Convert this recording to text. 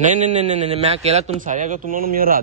नहीं नहीं नहीं नहीं नहीं, मैं अकेला, तुम सारे। अगर तुम लोगों ने मुझे हरा।